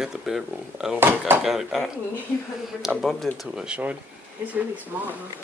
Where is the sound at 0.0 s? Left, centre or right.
Centre.